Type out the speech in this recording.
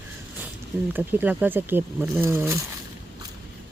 กับพริกเราก็จะเก็บหมดเลย